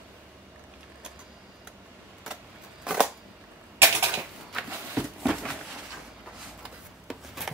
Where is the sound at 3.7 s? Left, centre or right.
Right.